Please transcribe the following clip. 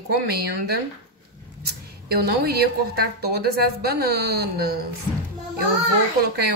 Encomenda. Eu não iria cortar todas as bananas. Eu vou colocar em